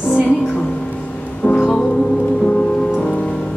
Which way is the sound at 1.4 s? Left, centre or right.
Left.